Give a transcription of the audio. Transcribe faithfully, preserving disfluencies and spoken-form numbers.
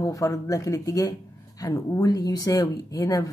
هو فرض لك الاتجاه، هنقول يساوي هنا.